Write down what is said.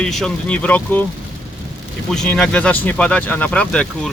60 dni w roku i później nagle zacznie padać, a naprawdę,